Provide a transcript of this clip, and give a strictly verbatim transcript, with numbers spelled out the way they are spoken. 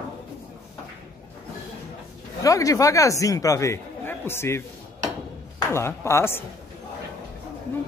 Joga devagarzinho pra ver. Não é possível. Olha lá, passa. Não.